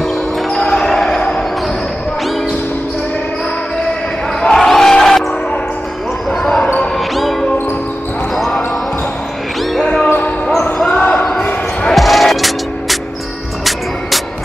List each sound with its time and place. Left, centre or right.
0.6 s basketball bounce: centre
4.4 s crowd: centre
6.3 s basketball bounce: centre
7.2 s basketball bounce: centre
10.0 s basketball bounce: left
10.9 s basketball bounce: centre
11.9 s music: centre